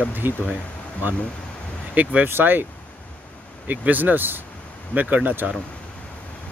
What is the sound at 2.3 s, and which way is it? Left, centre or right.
Speech, right.